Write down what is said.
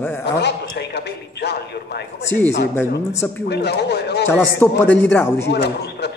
Ma tra l'altro c'hai i capelli gialli ormai, come Sì, beh, non sa più. C'ha la stoppa degli idraulici. O è la frustrazione.